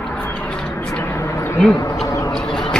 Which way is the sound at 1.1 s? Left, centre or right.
Left.